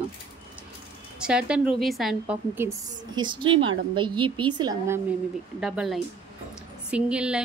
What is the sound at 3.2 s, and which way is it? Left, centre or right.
A woman's voice, centre.